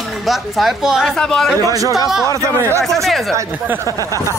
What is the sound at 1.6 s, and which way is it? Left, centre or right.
Speech, right.